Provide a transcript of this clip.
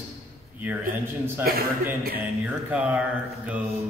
Your engine's not working and your car goes.